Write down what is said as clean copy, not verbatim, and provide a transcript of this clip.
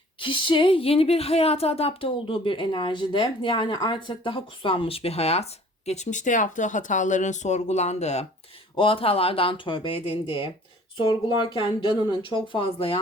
Kişi yeni bir hayata adapte olduğu bir enerjide, yani artık daha kutsanmış bir hayat, geçmişte yaptığı hataların sorgulandığı, o hatalardan tövbe edindiği, sorgularken canının çok fazla